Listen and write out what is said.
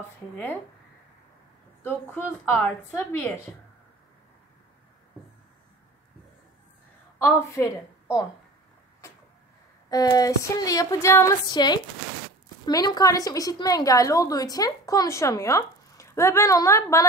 Aferin. 9 artı 1. Aferin. 10. Şimdi yapacağımız şey, benim kardeşim işitme engelli olduğu için konuşamıyor. Ve ben ona bana